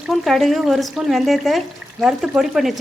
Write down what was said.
Spoon கடுகு, 1 spoon வெந்தயத்தை வறுத்து பொடி பண்ணி.